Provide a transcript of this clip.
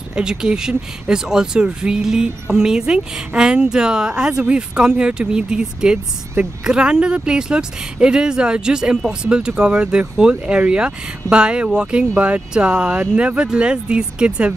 Education is also really amazing, and as we've come here to meet these kids, the grander the place looks, it is just impossible to cover the whole area by walking, but nevertheless these kids have